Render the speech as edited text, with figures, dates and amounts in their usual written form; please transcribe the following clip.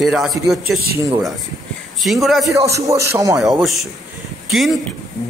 সেই রাশিটি হচ্ছে সিংহ রাশি। সিংহ রাশির অশুভ সময় অবশ্যই, কিন্তু